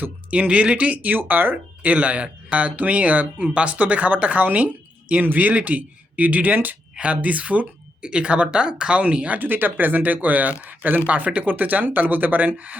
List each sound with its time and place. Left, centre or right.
0.3 s speech: right
1.0 s speech: right
1.8 s speech: right
5.2 s speech: right
7.0 s speech: right
8.0 s speech: right
9.4 s speech: right